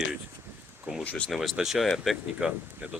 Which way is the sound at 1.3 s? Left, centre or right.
Centre.